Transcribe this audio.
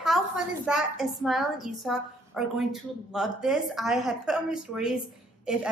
How fun is that? Ismail and Isa are going to love this. I had put on my stories if